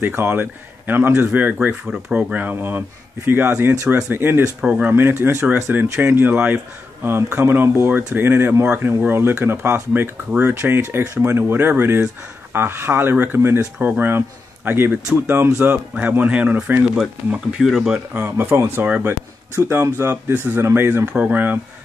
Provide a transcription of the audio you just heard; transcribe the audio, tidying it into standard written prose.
They call it. And I'm just very grateful for the program. If you guys are interested in this program, interested in changing your life, coming on board to the internet marketing world, looking to possibly make a career change, extra money, whatever it is, I highly recommend this program. I gave it 2 thumbs up. I have one hand on the finger, but my computer, but my phone, sorry, but 2 thumbs up. This is an amazing program.